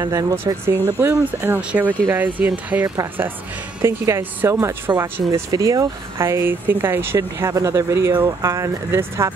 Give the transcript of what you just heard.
And then we'll start seeing the blooms, and I'll share with you guys the entire process. Thank you guys so much for watching this video. I think I should have another video on this topic.